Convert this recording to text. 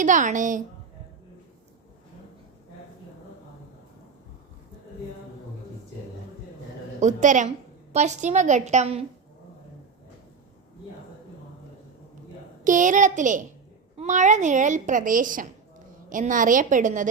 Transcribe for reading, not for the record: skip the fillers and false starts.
ഏതാണ്? ഉത്തരം പശ്ചിമഘട്ടം. കേരളത്തിലെ മഴനിഴൽ പ്രദേശം എന്നറിയപ്പെടുന്നത്?